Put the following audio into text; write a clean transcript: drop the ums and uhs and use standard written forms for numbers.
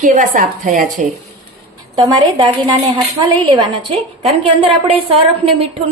કેવા સાફ થયા છે. તમારે દાગીનાને હાથમાં લઈ લેવાના છે, કારણ કે અંદર આપણે સરફ ને મીઠું.